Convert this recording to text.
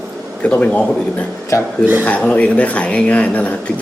ก็ต้องไปง้อคนอื่นนะ ครับ คือเราขายของเราเองก็ได้ขายง่ายๆนั่นแหละครับคือ